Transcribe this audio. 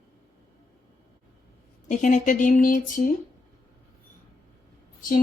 এখানে একটা ডিম নিয়েছি। চিনি।